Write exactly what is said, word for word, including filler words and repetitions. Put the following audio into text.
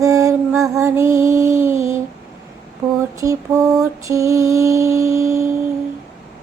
மகனே போற்றி போற்றி.